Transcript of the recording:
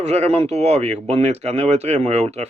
Вже ремонтував їх, бо нитка не витримує.